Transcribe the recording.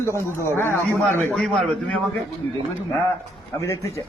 কি মারবে, কি মারবে তুমি আমাকে? হ্যাঁ, আমি দেখতে চাই।